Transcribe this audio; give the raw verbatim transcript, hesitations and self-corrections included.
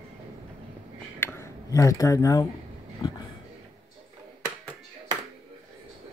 Yes, that now.